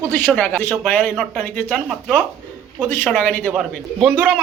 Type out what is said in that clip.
2500 টাকা। যেসব ভাইয়েরা এই নটটা নিতে চান মাত্র 2500 টাকা নিতে পারবেন। বন্ধুরা।